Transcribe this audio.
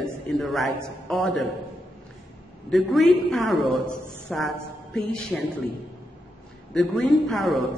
In the right order. The green parrot sat patiently. The green parrot.